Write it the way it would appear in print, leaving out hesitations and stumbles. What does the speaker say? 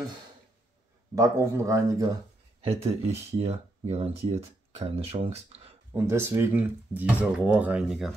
Backofenreiniger hätte ich hier garantiert keine Chance und deswegen dieser Rohrreiniger.